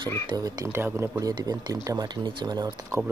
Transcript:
লিখতে হবে। তিনটা আগুনে পুড়িয়ে দিবেন, তিনটা মাটির নিচে মানে অর্থাৎ কবর।